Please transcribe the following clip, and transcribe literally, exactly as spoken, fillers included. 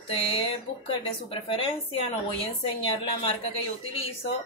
Usted busca el de su preferencia, no voy a enseñar la marca que yo utilizo.